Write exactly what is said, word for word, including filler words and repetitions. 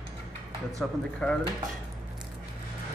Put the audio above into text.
Let's open the cartridge.